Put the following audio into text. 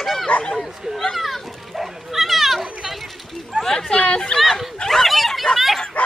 Godt, Tess.